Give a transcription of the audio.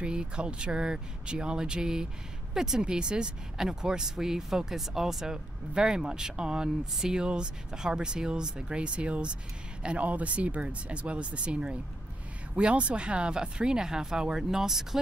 Culture, geology, bits and pieces. And of course, we focus also very much on seals, the harbor seals, the gray seals, and all the seabirds, as well as the scenery. We also have a 3.5-hour Noss Cliff.